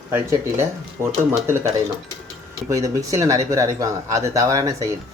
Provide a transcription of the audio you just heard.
கல்ச்சட்டியில் போட்டு மத்தில் கடையணும். இப்போ இதை மிக்சியில் நிறைய பேர் அரைப்பாங்க, அது தவறான செயல்.